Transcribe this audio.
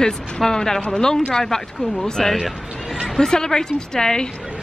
Because my mum and dad will have a long drive back to Cornwall, so we're celebrating today.